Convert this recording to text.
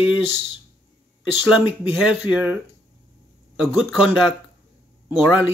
Is Islamic behavior a good conduct, morality?